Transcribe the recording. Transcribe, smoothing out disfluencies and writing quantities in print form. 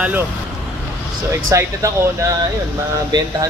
So excited ako na yun, mabentahan.